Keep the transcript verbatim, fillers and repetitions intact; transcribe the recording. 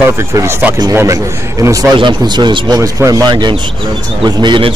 Perfect for this fucking woman. And as far as I'm concerned, this woman's playing mind games with me, and it's